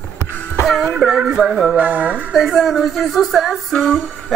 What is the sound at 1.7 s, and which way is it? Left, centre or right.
Music, right.